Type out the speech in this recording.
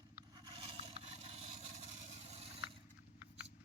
(no speech)